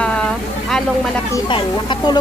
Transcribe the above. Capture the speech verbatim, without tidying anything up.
Along Malapitan. Nakatulog.